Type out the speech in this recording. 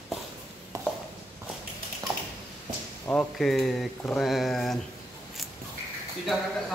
Oke, keren. Tidak.